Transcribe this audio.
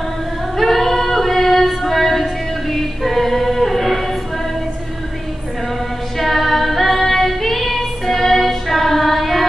Who is worthy to be praised? So shall I be saved from my